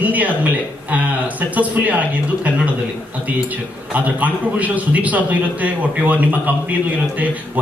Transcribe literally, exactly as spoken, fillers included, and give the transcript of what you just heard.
ಹಿಂದಿ ಆದಮೇಲೆ ಸಕ್ಸಸ್ಫುಲಿ ಆಗಿದ್ದು ಕನ್ನಡದಲ್ಲಿ ಅತಿ ಹೆಚ್ಚು. ಅದರ ಕಾಂಟ್ರಿಬ್ಯೂಷನ್ ಸುದೀಪ್ ಸರ್ದು ಇರುತ್ತೆ, what ever ನಿಮ್ಮ ಕಂಪ್ನಿದು ಇರುತ್ತೆ.